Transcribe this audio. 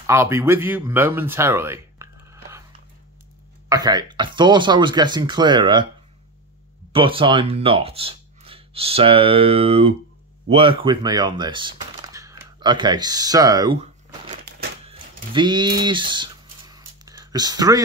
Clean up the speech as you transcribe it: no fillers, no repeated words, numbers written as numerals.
I'll be with you momentarily. Okay, I thought I was getting clearer, but I'm not. So work with me on this. Okay, so these, there's three